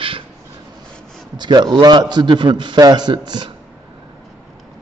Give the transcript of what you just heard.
It's got lots of different facets.